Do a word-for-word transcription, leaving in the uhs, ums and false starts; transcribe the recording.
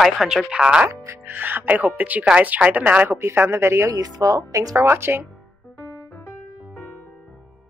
five hundred pack. I hope that you guys tried them out. I hope you found the video useful. Thanks for watching.